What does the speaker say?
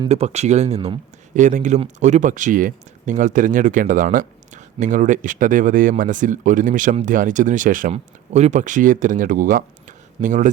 രണ്ട് പക്ഷികളിൽ നിന്നും ഏതെങ്കിലും ഒരു പക്ഷിയെ നിങ്ങൾ തിരഞ്ഞെടുക്കേണ്ടതാണ്. നിങ്ങളുടെ ഇഷ്ടദേവതയെ മനസ്സിൽ ഒരു നിമിഷം ധ്യാനിച്ചതിനു ശേഷം ഒരു പക്ഷിയെ തിരഞ്ഞെടുക്കുക. നിങ്ങളുടെ